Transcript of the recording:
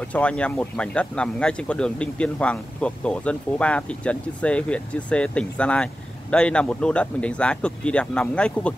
Cho anh em một mảnh đất nằm ngay trên con đường Đinh Tiên Hoàng thuộc tổ dân phố 3, thị trấn Chư Sê, huyện Chư Sê, tỉnh Gia Lai. Đây là một lô đất mình đánh giá cực kỳ đẹp, nằm ngay khu vực.